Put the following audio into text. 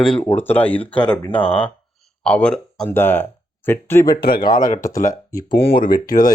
ஒருத்தராக இருக்கார் அப்படின்னா, அவர் அந்த வெற்றி பெற்ற காலகட்டத்தில் இப்போவும் ஒரு வெற்றியில் தான்.